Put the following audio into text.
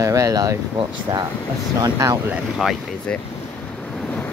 Hello, what's that? That's not an outlet pipe, is it?